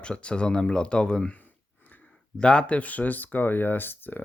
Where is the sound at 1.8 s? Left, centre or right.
Left.